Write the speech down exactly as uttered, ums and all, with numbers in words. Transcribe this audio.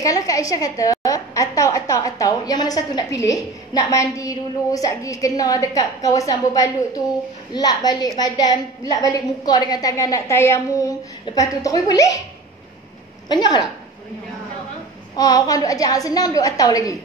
Kalau Kak Aisyah kata atau atau atau yang mana satu nak pilih, nak mandi dulu, satgi kena dekat kawasan berbalut tu, lap balik badan, lap balik muka dengan tangan, nak tayamum, lepas tu terus boleh? Renyah tak? Oh, orang duk ajak senang, duk atau lagi.